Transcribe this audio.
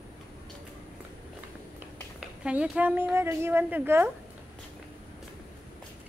Can you tell me where do you want to go?